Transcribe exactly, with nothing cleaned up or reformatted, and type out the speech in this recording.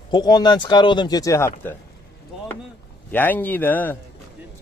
Qo'qondan chiqaruvdim kecha hafta. Bormi? Yangiydi.